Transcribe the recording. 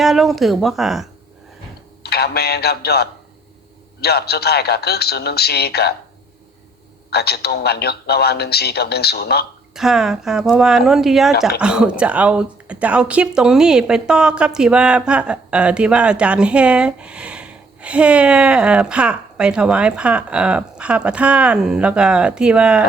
าลงถือบ่ค่ะ ครับแม่นครับยอดสุดท้ายก็คือ014ก็จะตรงกันอยู่ระหว่าง14กับ10เนาะ ค่ะค่ะ เพราะว่านนทิยาจะเอาคลิปตรงนี้ไปต่อกับที่ว่าพระที่ว่าอาจารย์แห่พระไปถวายพระประธาน แล้วก็ที่ว่า